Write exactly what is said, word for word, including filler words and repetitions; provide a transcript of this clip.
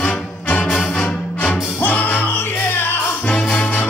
Oh yeah.